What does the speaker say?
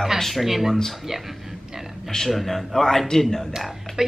Like stringy ones. Yeah. No. I should have known. Oh, I did know that. But